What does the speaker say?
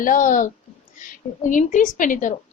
நல்லா இன்க்ரீஸ் பண்ணி தரும்.